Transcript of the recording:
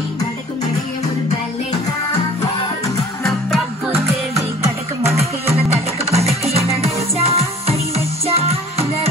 நடக்கும் நடைய ஒரு வேலைதான். நான் பிரபு தேவி கடக்கு மடக்கு என்ன தடக்கு படக்கு என்ன நினைச்சா அடி வச்சா. இந்த.